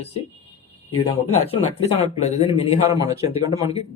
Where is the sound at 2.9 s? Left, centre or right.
Centre.